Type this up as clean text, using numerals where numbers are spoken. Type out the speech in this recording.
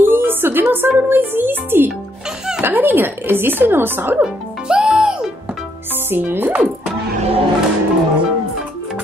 Isso, dinossauro não existe. Galerinha, existe dinossauro? Sim! Sim?